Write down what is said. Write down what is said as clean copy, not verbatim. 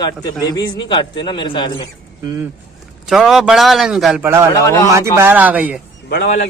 काटते, बेबीज नहीं काटते ना मेरे ख्याल में। छोड़ो, बड़ा वाला निकाल, बड़ा वाला, वो मादी बाहर आ गई है। बड़ा वाला।